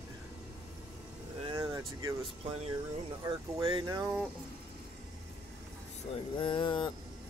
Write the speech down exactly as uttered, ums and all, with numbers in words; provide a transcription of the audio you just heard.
And that should give us plenty of room to arc away now. Just like that.